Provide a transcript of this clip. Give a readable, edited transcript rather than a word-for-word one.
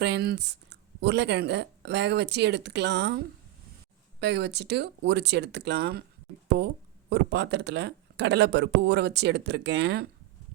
Friends, உருளைக்கிழங்கை வேக வச்சு எடுத்துக்கலாம். வேக வச்சுட்டு உரித்து எடுத்துக்கலாம். இப்போது ஒரு பாத்திரத்தில் கடலைப்பருப்பு ஊற வச்சு எடுத்திருக்கேன்.